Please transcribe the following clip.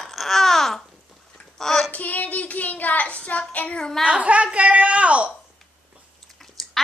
Her candy cane got stuck in her mouth. I can't get it out.